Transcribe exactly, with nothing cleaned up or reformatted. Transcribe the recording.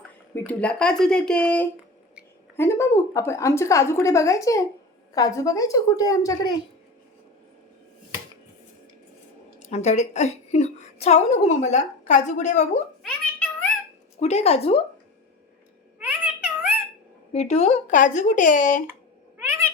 मी तुला काजू देते, है ना बाबू? आपण आमचे काजू कुठे बघायचे? काजू बघायचे कुठे आमच्याकडे? आमच्याकडे ऐ, नो, चावू नको मग मला. काजू कुठे बाबू? कुठे काजू? मिठू, काजू कुठे आहे?